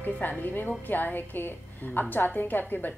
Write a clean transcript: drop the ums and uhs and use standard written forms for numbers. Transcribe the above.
आपके फैमिली में, वो क्या है कि आप चाहते हैं कि आपके बच्चे